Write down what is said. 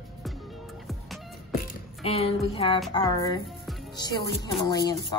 And we have our chili Himalayan salt.